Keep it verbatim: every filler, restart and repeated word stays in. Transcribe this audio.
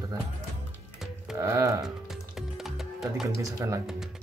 Ah, kita tinggal pisahkan lagi.